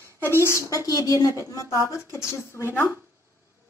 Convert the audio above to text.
هذه هي الشباكيه ديالنا بعد ما طابت، كتجي زوينة.